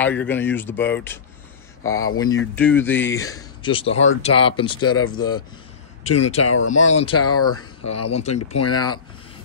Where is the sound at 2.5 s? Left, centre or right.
Centre.